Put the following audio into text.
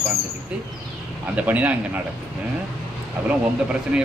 உட்காந்துக்கிட்டு அந்த பணி தான் இங்கே நடக்குது. அப்புறம் உங்கள் பிரச்சனையை.